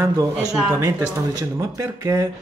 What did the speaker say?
Assolutamente, stanno dicendo ma perché?